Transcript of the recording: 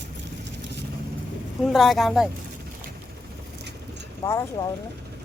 फुल राय कांदा आहे. 1252 ना.